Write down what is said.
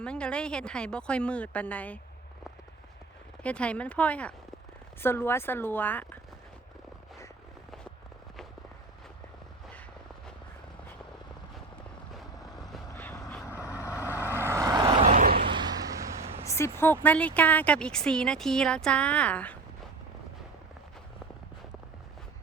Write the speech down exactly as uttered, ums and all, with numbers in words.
มันก็เลยเฮ็ดให้บ่ค่อยมืดปานใด เฮ็ดให้มันพอสลัวสลัว สิบหกนาฬิกากับอีกสี่นาทีแล้วจ้า